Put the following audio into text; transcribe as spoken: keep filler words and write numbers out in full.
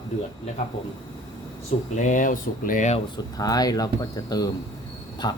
เดือดแล้วครับผม สุกแล้วสุกแล้วสุดท้ายเราก็จะเติม ผัก